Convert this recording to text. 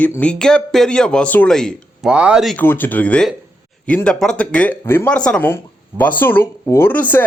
மிகப்பெரிய வசூலை வாரி குவிச்சிட்டு இருக்குது. இந்த படத்துக்கு விமர்சனமும் வசூலும் ஒரு.